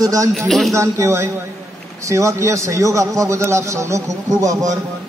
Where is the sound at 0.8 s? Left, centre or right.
Right.